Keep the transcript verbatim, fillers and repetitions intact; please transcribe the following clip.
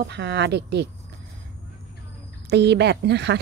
พาเด็กๆ ตีแบดนะคะ